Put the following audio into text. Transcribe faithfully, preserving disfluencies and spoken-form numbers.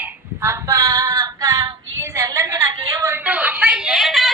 అబ్బా అక్క, ప్లీజ్ వెళ్ళండి, నాకేం వద్దు. అబ్బా, ఏం.